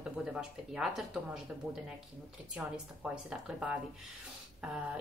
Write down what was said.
Da bude vaš pedijatar, to može da bude neki nutricionista koji se dakle bavi.